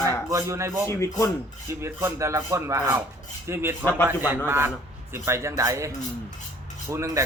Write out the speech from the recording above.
บ่อยู่ในวง ชีวิตคน ชีวิตคนแต่ละคนว่า เอ้า ชีวิตของ ณ ปัจจุบันเนาะ พระเอกบาส อาจารย์เนาะ สิไปจังใด ผู้หนึ่งได้